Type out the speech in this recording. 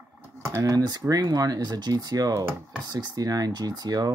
And then this green one is a GTO, a 69 GTO.